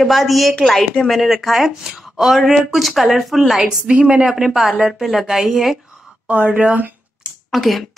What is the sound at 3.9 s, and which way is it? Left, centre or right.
Speech, right.